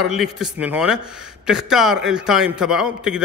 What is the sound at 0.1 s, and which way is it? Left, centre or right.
A man's voice, centre.